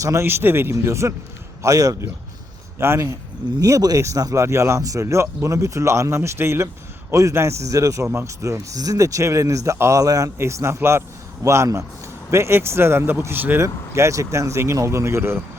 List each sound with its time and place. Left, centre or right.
0.0 s speech: right
0.3 s speech: right
1.6 s a man's voice: right
2.7 s speech: right
3.6 s speech: right
10.0 s a man's voice: right
10.3 s speech: right
13.6 s speech: right